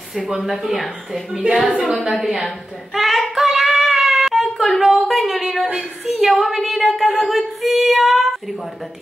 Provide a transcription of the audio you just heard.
Seconda cliente, mi dia la seconda cliente. Eccola! Ecco il nuovo cagnolino di zia, vuoi venire a casa con zia? Ricordati.